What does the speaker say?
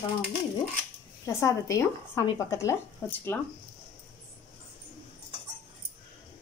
அப்புறம் வந்து இது பிரசாதத்தையும் சாமி பக்கத்தில் வச்சுக்கலாம்.